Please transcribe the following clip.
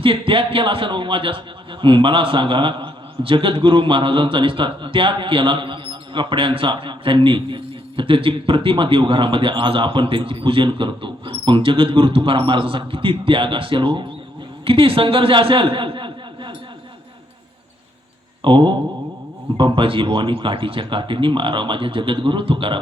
किती त्याग केला असेल हो माझ्या. मग मला सांगा, जगद्गुरु महाराजांचा नुसता त्याग केला कपड्यांचा त्यांनी, तर त्याची प्रतिमा देवघरामध्ये आज आपण त्यांची पूजन करतो. मग जगद्गुरु तुकाराम महाराजांचा किती त्याग असेल हो, किती संघर्ष असेल. ओ बंबाजी भवानी काठीच्या काठींनी मारा माझ्या जगद्गुरु तुकाराम.